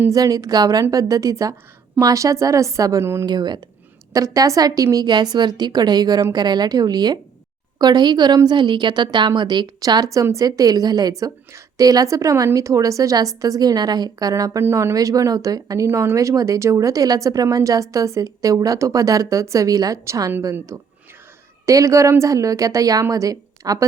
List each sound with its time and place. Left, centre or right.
0.1 s a woman's voice: right
3.0 s speech: right
3.2 s a woman's voice: right
4.1 s a woman's voice: right
11.2 s a woman's voice: right
14.6 s speech: right
14.9 s a woman's voice: right
20.4 s a woman's voice: right